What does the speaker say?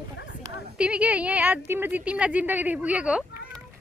तिमी के यहीँ आज तिमीलाई जिन्दगीदेखि पुगेको हो?